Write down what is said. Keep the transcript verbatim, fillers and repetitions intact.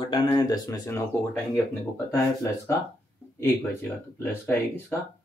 घटाना है, दस में से नौ को घटाएंगे अपने को पता है प्लस का एक बचेगा, तो प्लस का एक इसका।